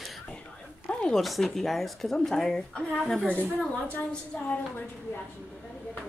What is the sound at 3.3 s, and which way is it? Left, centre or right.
Speech, right.